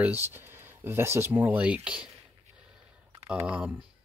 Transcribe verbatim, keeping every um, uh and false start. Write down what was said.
Whereas this is more like um,